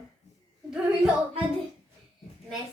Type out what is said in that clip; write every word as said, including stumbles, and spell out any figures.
Böyle oldu. Hadi.